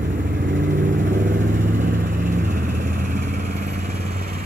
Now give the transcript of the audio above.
(no speech)